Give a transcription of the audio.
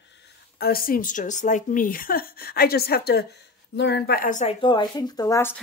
a seamstress like me. I just have to learn as I go. I think the last